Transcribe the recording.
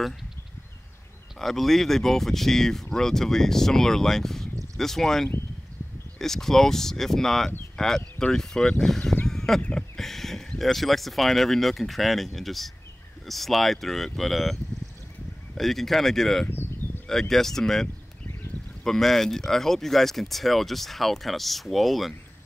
I believe they both achieve relatively similar length. This one is close, if not at 3 foot. Yeah, she likes to find every nook and cranny and just slide through it, but you can kind of get a guesstimate. But man, I hope you guys can tell just how kind of swollen.